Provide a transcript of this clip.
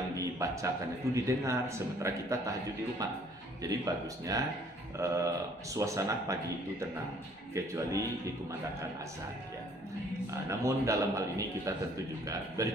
Dibacakan itu didengar sementara kita tahajud di rumah. Jadi bagusnya suasana pagi itu tenang, kecuali dikumandangkan azan ya. Namun dalam hal ini kita tentu juga.